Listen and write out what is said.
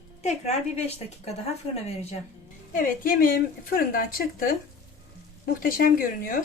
Tekrar bir 5 dakika daha fırına vereceğim. Evet, yemeğim fırından çıktı. Muhteşem görünüyor.